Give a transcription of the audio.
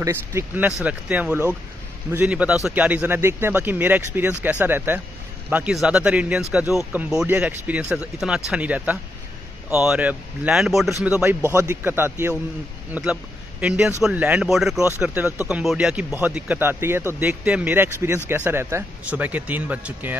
थोड़े स्ट्रिक्टनेस रखते हैं वो लोग, मुझे नहीं पता उसका क्या रीज़न है। देखते हैं बाकी मेरा एक्सपीरियंस कैसा रहता है। बाकी ज़्यादातर इंडियंस का जो कंबोडिया का एक्सपीरियंस है इतना अच्छा नहीं रहता, और लैंड बॉर्डर्स में तो भाई बहुत दिक्कत आती है। मतलब इंडियंस को land border cross करते वक्त तो कंबोडिया की बहुत दिक्कत आती है। तो देखते हैं मेरा एक्सपीरियंस कैसा रहता है। सुबह के 3 बज चुके हैं।